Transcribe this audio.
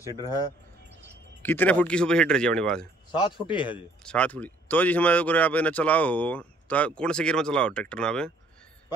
Cedar है। कितने foot की सुपर सीडर है जी अपने पास? 7 फुट ही है जी। 7 फुट। तो जिसमें अगर आप इन्हें चलाओ तो कौन से गियर में चलाओ ट्रैक्टर ना आप?